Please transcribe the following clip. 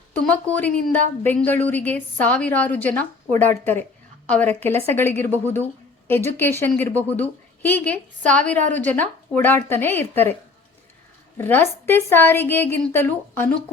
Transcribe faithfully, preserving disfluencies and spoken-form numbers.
ತುಮಕೂರಿನಿಂದ ಬೆಂಗಳೂರಿಗೆ ಸಾವಿರಾರು ಜನ ಓಡಾಡ್ತಾರೆ. ಅವರ ಕೆಲಸಗಳಿಗಿರಬಹುದು, ಎಜುಕೇಷನ್ಗಿರಬಹುದು, ಹೀಗೆ ಸಾವಿರಾರು ಜನ ಓಡಾಡ್ತಾನೆ ಇರ್ತಾರೆ. ರಸ್ತೆ ಸಾರಿಗೆಗಿಂತಲೂ ಅನುಕೂಲ.